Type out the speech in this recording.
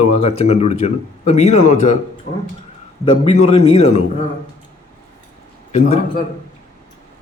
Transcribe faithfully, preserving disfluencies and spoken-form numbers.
വാക്ക് അച്ഛൻ കണ്ടുപിടിച്ചാണ്. അത് മീനാണോ അച്ഛാ? ഡബ്ബി എന്ന് പറഞ്ഞ മീനാണോ? എന്ത്? സാർ.